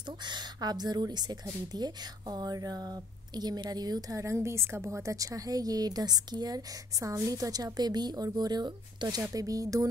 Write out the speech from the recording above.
आप ज़रूर इसे ख़रीदिए। और ये मेरा रिव्यू था। रंग भी इसका बहुत अच्छा है। ये डस्कियर सांवली त्वचा पे भी और गोरे त्वचा पे भी दोनों।